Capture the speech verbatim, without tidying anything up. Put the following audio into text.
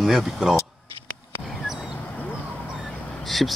미끄러워.